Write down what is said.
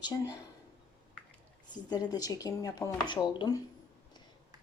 İçin sizlere de çekim yapamamış oldum.